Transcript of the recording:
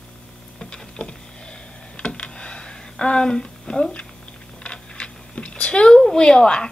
Two wheel